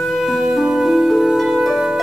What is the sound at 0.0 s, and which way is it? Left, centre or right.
Music, centre.